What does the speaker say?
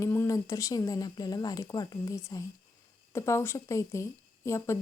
आणि मग नंतर शेंगदाणे आपल्याला बारीक वाटून घ्यायचं आहे. तर पाहू शकता इथे या.